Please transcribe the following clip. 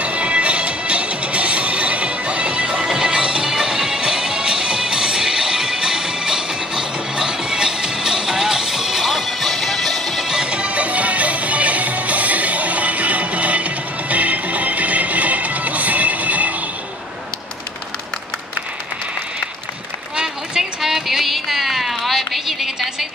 哇！好精彩嘅表演啊！我哋俾熱烈嘅掌聲。